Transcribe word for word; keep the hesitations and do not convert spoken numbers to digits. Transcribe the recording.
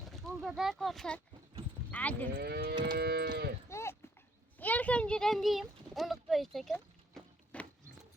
Burada da korkak. Hadi. Ve ilk önceden diyeyim. Unutmayın sakın.